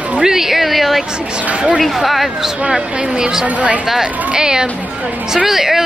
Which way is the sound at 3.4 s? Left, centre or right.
Right.